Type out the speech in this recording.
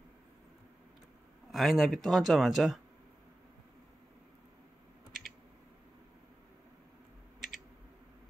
아이나비 떠나자마자.